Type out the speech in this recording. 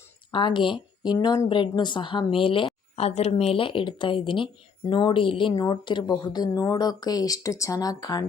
ಹಾಗೆ ಇನ್ನೊಂದು ಬ್ರೆಡ್ನು ಸಹ ಮೇಲೆ ಅದ್ರ ಮೇಲೆ ಇಡ್ತಾ ಇದ್ದೀನಿ. ನೋಡಿ, ಇಲ್ಲಿ ನೋಡ್ತಿರಬಹುದು, ನೋಡೋಕ್ಕೆ ಎಷ್ಟು ಚೆನ್ನಾಗಿ ಕಾಣ್ತಾ.